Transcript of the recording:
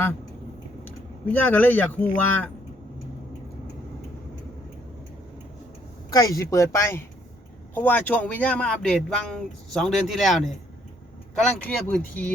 วิญญาก็เลยอยากรู้ว่า ใกล้สิเปิดไป เพราะว่าช่วงวิญญามาอัปเดตวัง2 เดือนที่แล้วเนี่ย กำลังเคลียร์พื้นที่